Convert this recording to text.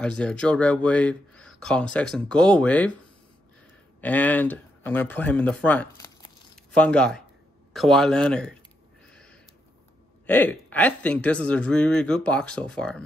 Isaiah Joe Red Wave, Collin Sexton Gold Wave, and I'm going to put him in the front. Fun guy, Kawhi Leonard. Hey, I think this is a really, really good box so far.